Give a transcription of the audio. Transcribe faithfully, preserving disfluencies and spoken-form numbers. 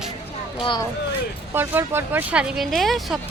Wow, পরপর পরপর সারি বেঁধে সব।